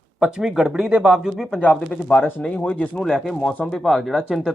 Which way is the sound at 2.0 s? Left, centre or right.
Left.